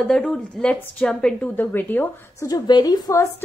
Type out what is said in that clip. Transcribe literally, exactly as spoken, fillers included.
Further ado, let's jump into the video. So जो very first.